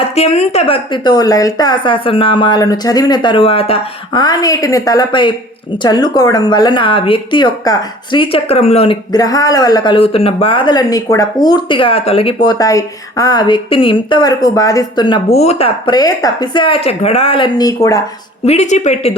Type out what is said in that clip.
అత్యంత భక్తితో లలితా సహస్రనామాలను చదివిన తరువాత ఆ నీటిని తలపై చల్లుకోవడం వలన ఆ వ్యక్తి యొక్క శ్రీచక్రంలోని గ్రహాల వల్ల కలుగుతున్న బాధలన్నీ కూడా పూర్తిగా తొలగిపోతాయి. ఆ వ్యక్తిని ఇంతవరకు బాధిస్తున్న భూత ప్రేత పిశాచ గణాలన్నీ కూడా విడిచిపెట్టి.